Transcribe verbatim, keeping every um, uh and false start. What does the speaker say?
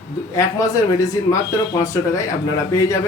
এক মাসের মেডিসিন মাত্র পাঁচশো টাকায় আপনারা পেয়ে যাবেন।